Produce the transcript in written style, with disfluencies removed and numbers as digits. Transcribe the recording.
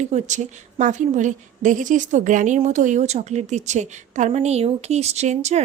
করছে। মাফিন বলে, দেখেছিস তো, গ্র্যানির মতো এও চকলেট দিচ্ছে, তার মানে এও কি স্ট্রেঞ্জার?